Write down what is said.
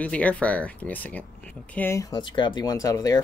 The air fryer. Give me a second. Okay, let's grab the ones out of the air